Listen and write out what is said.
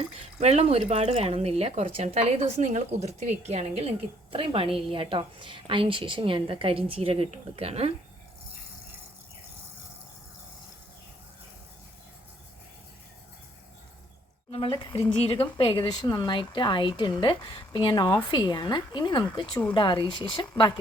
വെള്ളം ഒരുപാട് വേണമെന്നില്ല, കുറച്ചാണ്. തലേ ദിവസം നിങ്ങൾ കുതിർത്തി വെക്കുകയാണെങ്കിൽ നിങ്ങൾക്ക് ഇത്രയും പണിയില്ല കേട്ടോ. അതിന് ശേഷം ഞാൻ എന്താ കരിഞ്ചീരകം ഇട്ട് കൊടുക്കുകയാണ്. നമ്മളുടെ കരിഞ്ചീരകം ഇപ്പോൾ ഏകദേശം നന്നായിട്ട് ആയിട്ടുണ്ട്. അപ്പം ഞാൻ ഓഫ് ചെയ്യാണ്. ഇനി നമുക്ക് ചൂടാറിയ ശേഷം ബാക്കി.